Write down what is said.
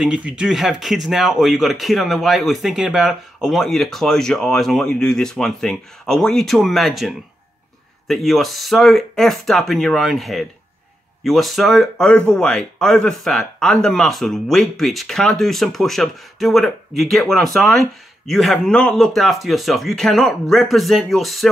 If you do have kids now, or you've got a kid on the way, or you're thinking about it, I want you to close your eyes and I want you to do this one thing. I want you to imagine that you are so effed up in your own head. You are so overweight, overfat, undermuscled, weak bitch, can't do some push-ups, do what you get what I'm saying? You have not looked after yourself. You cannot represent yourself.